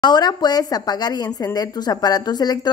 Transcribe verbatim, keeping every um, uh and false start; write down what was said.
Ahora puedes apagar y encender tus aparatos electrónicos.